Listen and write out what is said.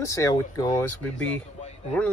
See how it goes. We'll be running.